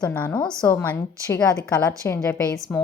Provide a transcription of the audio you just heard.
So మంచిగా అది colour change అయిపోయి.